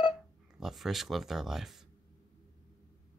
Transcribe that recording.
Let Frisk live their life.